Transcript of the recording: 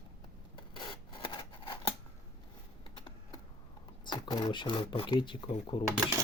Цікаво, що не в пакетику, а в коробочці.